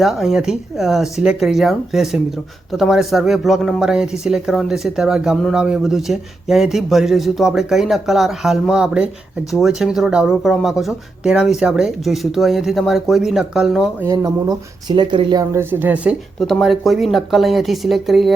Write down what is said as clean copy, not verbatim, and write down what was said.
અહીંયાથી સિલેક્ટ કરી લેવાનું રહેશે મિત્રો. તો તમારે સર્વે બ્લોક નંબર અહીંયાથી સિલેક્ટ કરવાનો રહેશે. ત્યારબાદ ગામનું નામ એ બધું છે એ અહીંયાથી ભરી રહીશું. તો આપણે કઈ નકલ હાલમાં આપણે જોવે છે મિત્રો, ડાઉનલોડ કરવા માગો છો, તેના વિશે આપણે જોઈશું. તો અહીંયાથી તમારે કોઈ બી નકલનો અહીંયા નમૂનો સિલેક્ટ કરી લેવાનો રહેશે. તો તમારે કોઈ બી નકલ અહીંયાથી સિલેક્ટ કરી.